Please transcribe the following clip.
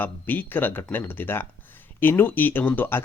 ಭೀಕರ ಘಟನೆ ನಡೆದಿದೆ. ಇನ್ನು ಈ ಒಂದು.